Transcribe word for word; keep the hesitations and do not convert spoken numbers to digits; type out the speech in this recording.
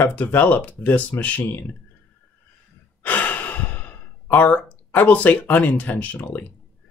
Have developed this machine are, I will say, unintentionally.